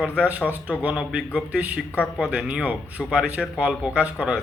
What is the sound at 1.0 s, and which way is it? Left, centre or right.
Speech, centre.